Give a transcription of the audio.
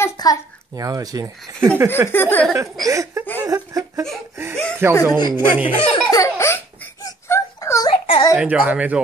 你好恶心！跳什么舞啊你？Angel 还没做。